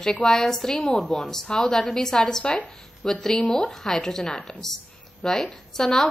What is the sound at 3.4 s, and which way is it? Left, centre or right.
A woman's voice, centre.